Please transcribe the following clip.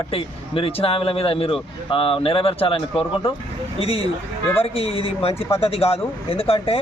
బట్టి మీరు ఇచ్చిన హామీల మీద మీరు నెరవేర్చాలని కోరుకుంటూ, ఇది ఎవరికి ఇది మంచి పద్ధతి కాదు. ఎందుకంటే.